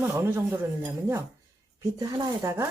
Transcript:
어느 정도로 넣냐면요. 비트 하나에다가.